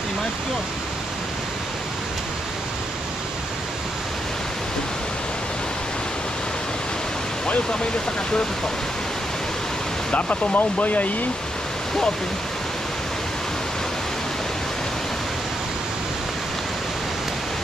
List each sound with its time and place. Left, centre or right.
10.1 s speech: left